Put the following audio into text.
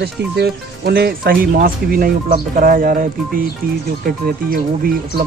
दृष्टि से उन्हें सही मास्क भी नहीं उपलब्ध कराया जा रहा है, PPE जो किट रहती है वो भी उपलब्ध।